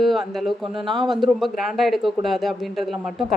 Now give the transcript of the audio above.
அந்தளவுக்கு ஒன்று நான் வந்து ரொம்ப கிராண்டாக எடுக்கக்கூடாது அப்படின்றதுல மட்டும்.